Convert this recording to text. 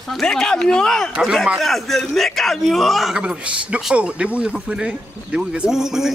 Men kamyon an! Kamyon mak. Men kamyon an! Oh, depi w rive fò frennen. Depi w rive sou fò frennen.